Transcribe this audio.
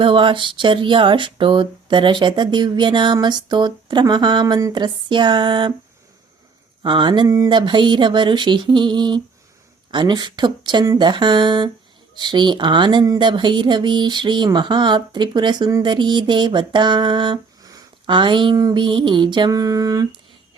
वैभवाश्चर्याष्टोत्तरशतदिव्यनामस्तोत्रमहामन्त्रस्य आनन्दभैरव ऋषिः, अनुष्टुप् छन्दः, श्री आनन्दभैरवी श्री महात्रिपुरसुन्दरी देवता, ऐं बीजं।